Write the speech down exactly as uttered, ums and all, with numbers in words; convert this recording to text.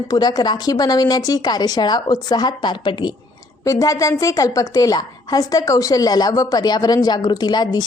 पूरक राखी बनविण्याची कार्यशाळा उत्साहात पार पडली. विद्यार्थ्यांचे कल्पकतेला, हस्तकौशल्याला व पर्यावरण जागृतीला दिशा.